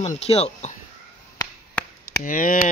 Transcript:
มันเคี่ยว